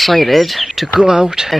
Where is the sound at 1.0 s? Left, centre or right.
Right.